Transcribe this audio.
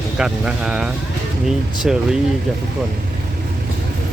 กันนะคะนี่เชอรี่จ้ะทุกคน